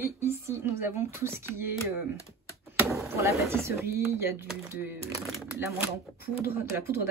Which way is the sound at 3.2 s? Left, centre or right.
Centre.